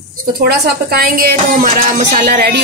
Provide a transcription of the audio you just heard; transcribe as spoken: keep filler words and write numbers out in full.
इसको थोड़ा सा पकाएंगे तो हमारा मसाला रेडी।